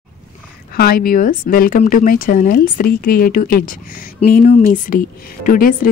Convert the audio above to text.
Hi viewers, welcome to my channel Sri Creative Edge. నేను మీ Shri. Today's